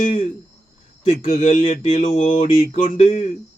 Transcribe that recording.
திக்குகள் எட்டிலும் ஓடிக்கொண்டு.